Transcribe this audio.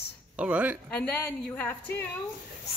All right. And then you have to.